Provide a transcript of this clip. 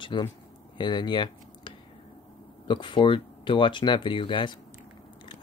Of them. And then yeah, look forward to watching that video, guys.